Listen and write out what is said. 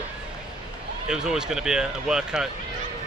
It was always going to be a workout.